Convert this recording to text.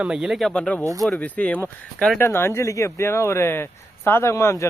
நம்ம இலக்கியா பண்ற ஒவ்வொரு விஷயமும் கரெக்டாக அந்த அஞ்சலிக்கு எப்படியான ஒரு சாதகமாக அமைஞ்சிருது.